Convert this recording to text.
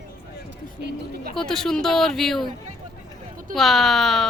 কত সুন্দর view, wow.